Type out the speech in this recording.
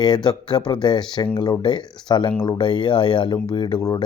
ഏതൊക്കെ പ്രദേശങ്ങളുടെ സ്ഥലങ്ങളുടെ ആയാലും വീടുകളുടെ.